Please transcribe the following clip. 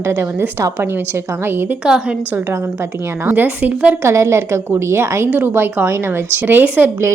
வந்து ஸ்டாப் பண்ணி வச்சிருக்காங்க. எதுக்காகன்னு சொல்கிறாங்கன்னு பார்த்தீங்கன்னா, இந்த சில்வர் கலரில் இருக்கக்கூடிய 5 ரூபாய் காயினை வச்சு ரேசர் பிளேட்.